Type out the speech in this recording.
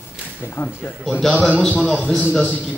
Und dabei muss man auch wissen, dass sich die